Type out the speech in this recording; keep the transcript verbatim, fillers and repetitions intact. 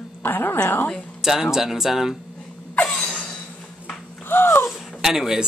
I don't know. Denim, denim, denim. Anyways.